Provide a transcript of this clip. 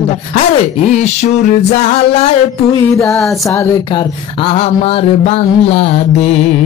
আরে ইস্যুর জ্বালায় পুইরা সরকার আমার বাংলাদেশ।